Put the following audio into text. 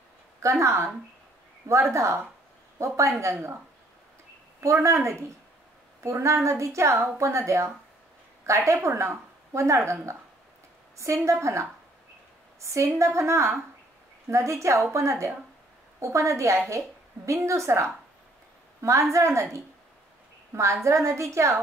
कन्हान, वर्धा व पैनगंगा. पूर्णा नदी. पूर्णा नदीच्या उपनद्या काटेपूर्णा व नळगंगा. सिंदफणा. सिंदफणा नदीच्या उपनदी आहे बिंदुसरा. मांजरा नदी. मांजरा नदीच्या.